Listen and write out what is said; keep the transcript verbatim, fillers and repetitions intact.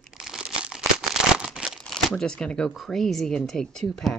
We're just gonna go crazy and take two packs.